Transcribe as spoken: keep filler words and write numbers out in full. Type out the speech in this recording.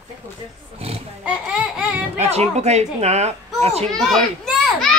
哎哎哎！阿晴不可以拿，阿晴不可以。